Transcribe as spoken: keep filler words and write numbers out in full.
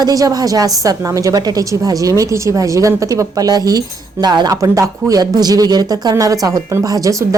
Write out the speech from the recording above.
मध्ये ज्या भाज्या असतात ना, म्हणजे बटाट्याची भाजी, मेथीची भाजी, गणपती बाप्पाला ही दा- आपण दाखवूयात. भजी वगैरे तर करणारच आहोत, पण भाज्यासुद्धा.